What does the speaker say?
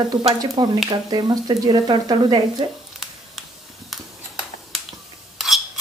तुपाची फोडणी करते, मस्त जिरं तडतडू द्यायचं.